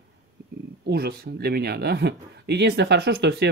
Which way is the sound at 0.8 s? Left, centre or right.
Right.